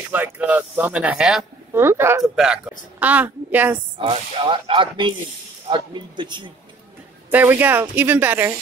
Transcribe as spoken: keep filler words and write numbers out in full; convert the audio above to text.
Like a thumb and a half Okay. tobacco. Ah, yes. Uh, I, I mean, I mean the cheap. There we go. Even better.